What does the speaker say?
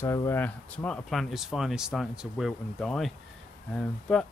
So tomato plant is finally starting to wilt and die, but